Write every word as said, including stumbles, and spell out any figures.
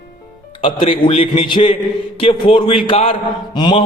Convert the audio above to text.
અત્રે ઉલ્લેખનીય છે કે four wheel car.